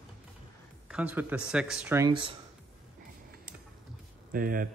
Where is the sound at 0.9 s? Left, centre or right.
Centre.